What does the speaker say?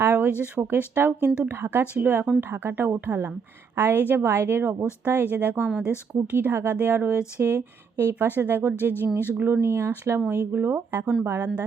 আর ওই যে শোকেসটাও কিন্তু ঢাকা ছিল, এখন ঢাকাটা উঠালাম। আর এই যে বাইরের অবস্থা, এই যে দেখো আমাদের স্কুটি ঢাকা দেওয়া রয়েছে। এই পাশে দেখো যে জিনিসগুলো নিয়ে আসলাম ওইগুলো এখন বারান্দা।